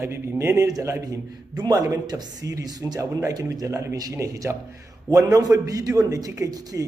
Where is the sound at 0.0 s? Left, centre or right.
Right.